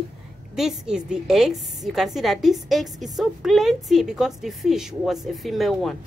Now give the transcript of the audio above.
This is the eggs. You can see that this eggs is so plenty because the fish was a female one.